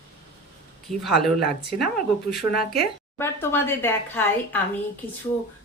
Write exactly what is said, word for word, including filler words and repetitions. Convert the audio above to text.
কি ভালো লাগছে না আমার গোপুসোনাকে। এবার তোমাদের দেখাই আমি কিছু।